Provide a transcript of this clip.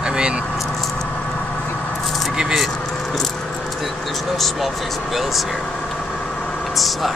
I mean, to give you, there's no small face bills here. It sucks.